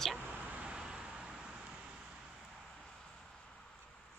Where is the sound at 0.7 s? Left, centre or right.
Centre.